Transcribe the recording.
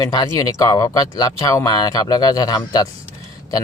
เป็นพระที่อยู่ในกรอบครับก็รับเช่ามานะครับ แล้วก็จะทำจัด จะ